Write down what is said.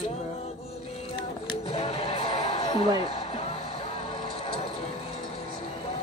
Bro. Wait.